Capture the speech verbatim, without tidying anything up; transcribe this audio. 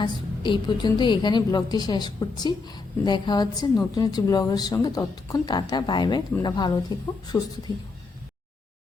আজ এই পর্যন্ত এখানে ব্লগটি শেষ করছি। দেখা হচ্ছে নতুন একটি ব্লগের সঙ্গে। ততক্ষণ tata, bye bye. তোমরা ভালো থেকো, সুস্থ থেকো।